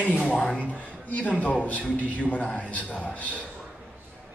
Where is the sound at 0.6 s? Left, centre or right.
Left.